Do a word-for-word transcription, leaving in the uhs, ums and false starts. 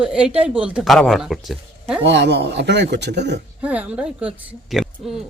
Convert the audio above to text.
এইটাই বলতে পারবো কারা ভরাট না। করছে? ও, আমা- আপনারাই করছেন, তাই তো? হ্যাঁ, আমরাই করছি। কে? উম,